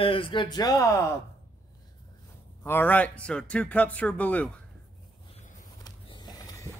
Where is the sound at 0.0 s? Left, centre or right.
Left.